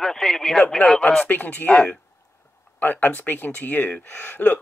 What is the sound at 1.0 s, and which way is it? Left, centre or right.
Speech, left.